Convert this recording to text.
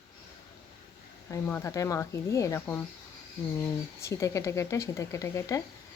আমি মাথাটায় মাখিয়ে দিয়ে এরকম ছিতে কেটে কেটে, ছিতে কেটে কেটে।